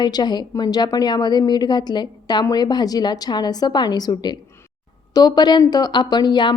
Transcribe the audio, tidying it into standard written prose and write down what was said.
आहे, म्हणजे आपण यामध्ये मीठ घातलंय त्यामुळे भाजीला छान असं पाणी सुटेल. तोपर्यंत आपण या.